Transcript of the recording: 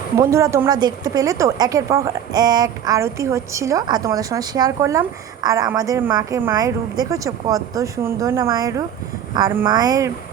বন্ধুরা, তোমরা দেখতে পেলে তো একের পর এক আরতি হচ্ছিল আর তোমাদের সঙ্গে শেয়ার করলাম। আর আমাদের মাকে, মায়ের রূপ দেখেছো কত সুন্দর না মায়ের রূপ? আর মায়ের।